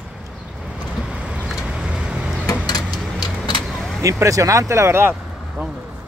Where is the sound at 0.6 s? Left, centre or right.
Centre.